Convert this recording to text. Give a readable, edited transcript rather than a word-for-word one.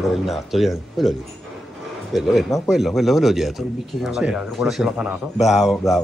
Il natto, quello lì. Quello, no, quello dietro. Il bicchierino là dietro, quello celofanato. Bravo, bravo.